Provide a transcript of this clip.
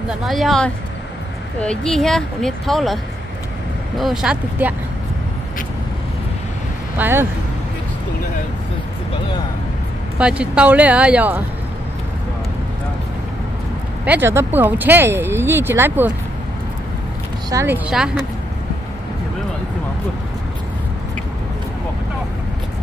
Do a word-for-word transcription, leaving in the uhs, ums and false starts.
Giờ nó do rồi gì ha, cũng đi thâu rồi nó sát tiệt tiệt phải không? Phải chỉ tàu lên à giờ bé cho tao bữa hậu chế gì chỉ lấy bữa sát đi sát.